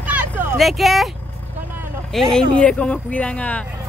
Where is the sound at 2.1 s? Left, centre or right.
Centre.